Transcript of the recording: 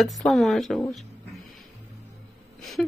Ты сломаешь его.